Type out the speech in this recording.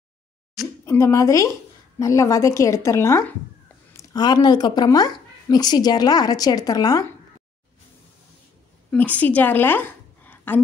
இந்த மாதிரி நல்லா வதக்கி எடுத்துடலாம். ஆறுனதுக்கப்புறமா மிக்சி ஜாரில் அரைச்சி எடுத்துடலாம். மிக்சி ஜாரில்.